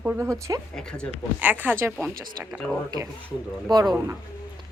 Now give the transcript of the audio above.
পড়বে হচ্ছে 1050। 1050 টাকা। ওকে, খুব সুন্দর, অনেক বড় ওড়না।